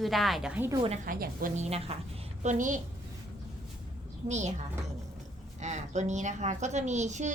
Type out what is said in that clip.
อได้ เดี๋ยวให้ดูนะคะ อย่างตัวนี้นะคะ ตัวนี้ นี่ค่ะนี่ ตัวนี้นะคะก็จะมีชื่อ